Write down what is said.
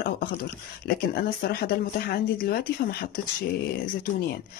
أو أخضر، لكن أنا الصراحة ده المتاح عندي دلوقتي فما حطيتش زيتون يعني.